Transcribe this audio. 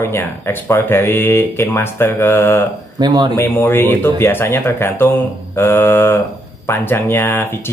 Ekspor dari KineMaster ke memori itu biasanya tergantung panjangnya video.